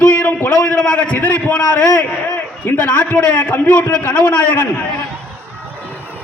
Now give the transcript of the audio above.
உயிரும் குல உயிருமாக சிதறி போனாரே இந்த நாட்டுடைய கம்ப்யூட்டர் கனவு நாயகன்.